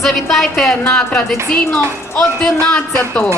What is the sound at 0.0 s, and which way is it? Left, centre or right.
Speech, centre.